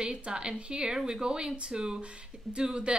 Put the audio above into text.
Data, and here we're going to do the